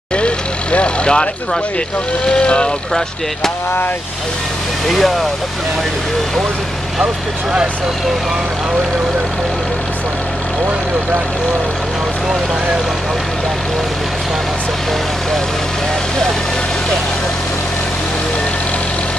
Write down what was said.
Yeah. Got it, crushed it. Oh, crushed it. Nice. That's his way to do it. I was picturing myself going by, I already know where that thing, and just like, I wanted to do a back one, and I was going in my head like I was doing back one, and then just find myself going out that ramp. Yeah.